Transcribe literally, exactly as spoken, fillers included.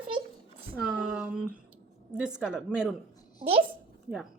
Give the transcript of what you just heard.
This colour, maroon. This? Yeah.